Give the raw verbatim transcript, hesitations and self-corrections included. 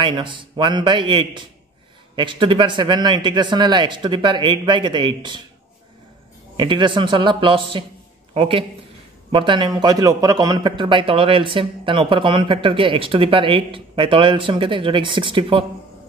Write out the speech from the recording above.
Minus one by eight x to the power seven integration ହେଲା x to the power eight by କେତେ eight integration ସରିଲା plus C okay ବର୍ତ୍ତମାନ ମୁଁ କହିଥିଲି ଉପର କମନ୍ ଫ୍ୟାକ୍ଟର ବାଇ ତଳର ଏଲସିଏମ୍ ତାହେଲେ ଉପର କମନ୍ ଫ୍ୟାକ୍ଟର କିଏ x to the power eight by ତଳ ଏଲସିଏମ୍ କେତେ ଯେଉଁଟାକି ସିକ୍ସଟି ଫୋର୍।